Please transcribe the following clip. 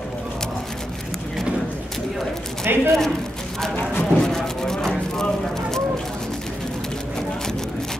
Nathan?